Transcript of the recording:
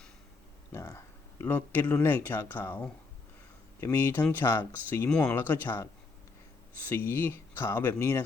นะล็อกเก็ตรุ่นแรกฉากขาว จะมีทั้งฉากสีม่วงแล้วก็ฉาก สีขาวแบบนี้นะ